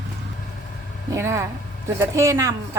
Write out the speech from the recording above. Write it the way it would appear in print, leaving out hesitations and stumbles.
นี่นะคะ จุดจะเทน้ำ